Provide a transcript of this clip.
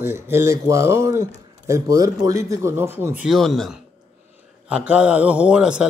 El Ecuador, el poder político no funciona. A cada 2 horas sale.